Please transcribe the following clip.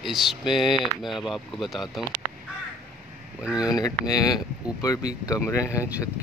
इसमें मैं अब आपको बताता हूँ, वन यूनिट में ऊपर भी कमरे हैं छत।